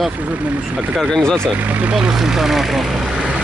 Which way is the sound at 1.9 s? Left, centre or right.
Centre.